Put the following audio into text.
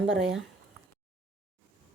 പറയാം.